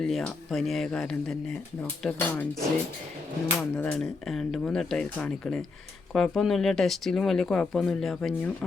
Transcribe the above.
പനിയായ കാരണം തന്നെ ഡോക്ടറെ കാണിച്ച് ഇന്ന് വന്നതാണ്. 2-3 വട്ടമായി കാണിക്കണേ. കുഴപ്പമൊന്നുമില്ല, ടെസ്റ്റിലും വലിയ കുഴപ്പമൊന്നുമില്ല. അപ്പം ഇനിയും.